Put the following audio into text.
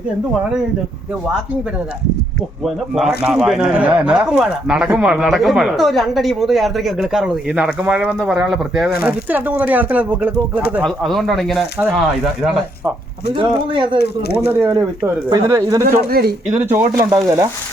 ഇത് എന്ത് വാഴയാ ഇത്? ഇത് വാക്കിംഗ് ബനാന. ഓ, വാക്കിംഗ് banana. നടക്കും വാഴ. നടക്കും വാഴ, നടക്കും വാഴ. മൊത്തം ഒരു 2 അടി 3 അടി ആഴത്തിലേക്ക് കിളുക്കാറുള്ളത്. ഈ നടക്കും വാഴ എന്ന് പറയാനുള്ള പ്രത്യേകത എന്നാ? വിത്ത് 2-3 അടി ആഴത്തിലാണ് കിളുക്കുന്നത്. അതുകൊണ്ടാണ് ഇങ്ങനെ. ഇതാണ്. അപ്പൊ ഇത് 3 അടി ആഴത്തിലാണ് വിത്ത്. 3.5 അടി വിത്ത് വരുന്നത്. അപ്പൊ ഇതിന്റെ 2.5 അടി. ഇതിന്റെ ചോട്ടിലുണ്ടാകുകയല്ല.